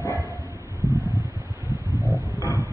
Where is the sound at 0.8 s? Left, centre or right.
Left.